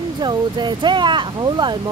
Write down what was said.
做姐姐啊，好耐冇。